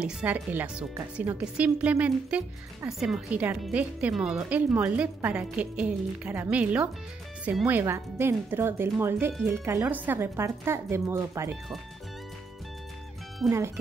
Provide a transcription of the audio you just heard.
El azúcar, sino que simplemente hacemos girar de este modo el molde para que el caramelo se mueva dentro del molde y el calor se reparta de modo parejo. Una vez que